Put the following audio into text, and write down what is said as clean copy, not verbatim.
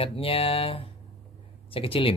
Saya kecilin.